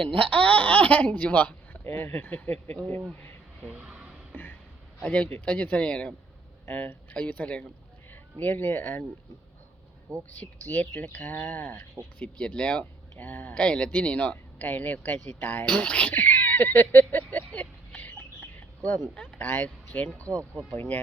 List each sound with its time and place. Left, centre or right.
0.2 s speech: centre
1.8 s speech: left
3.7 s a sound: centre
5.0 s speech: centre
6.7 s speech: left
10.1 s speech: right
10.4 s speech: left
13.5 s speech: centre; by 17.4 s left
17.5 s a sound: centre
19.1 s speech: centre